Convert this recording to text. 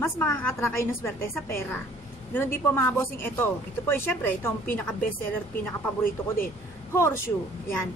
Mas makakatra kayo ng swerte sa pera. Ganun din po mga bossing ito. Ito po ay syempre, ito ang pinaka-bestseller, pinaka-paborito ko din. Horseshoe. Yan.